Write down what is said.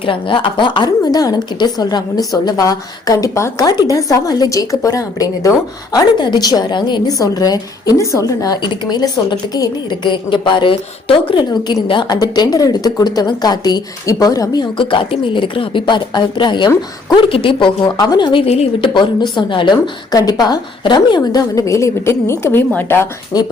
அப்ப அருண் வந்து ஆனந்த் கிட்ட சொல்றாங்கன்னு சொல்லவா, கண்டிப்பா கார்த்தி தான் சவால்ல ஜெயிக்க போறான் அப்படின்னதும் ஆனந்த் அதிர்ச்சி ஆறாங்க. என்ன சொல்ற, என்ன சொல்றனா, இதுக்கு மேல சொல்றதுக்கு என்ன இருக்கு, இங்க பாரு, தோக்குற அளவுக்கு இருந்தா அந்த டெண்டர் எடுத்து கொடுத்தவன் கார்த்தி. இப்போ ரம்யாவுக்கு கார்த்தி மேல இருக்கிற அபிப்பிராயம் கூடிக்கிட்டே போகும். அவனாவே வேலையை விட்டு போறேன்னு சொன்னாலும் கண்டிப்பா ரம்யா வந்து அவனை வேலையை விட்டு நீக்கவே மாட்டா. நீ.